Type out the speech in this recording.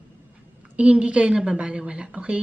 Hindi kayo nababalewala, okay?